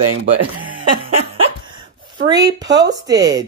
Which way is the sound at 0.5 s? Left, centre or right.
Centre.